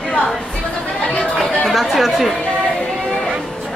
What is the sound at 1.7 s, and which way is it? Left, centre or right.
Speech, centre.